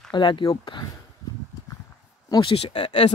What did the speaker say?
A legjobb. Most is ez.